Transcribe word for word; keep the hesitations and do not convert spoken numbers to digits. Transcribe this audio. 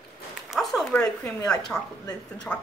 Also very creamy, like chocolate, the chocolate.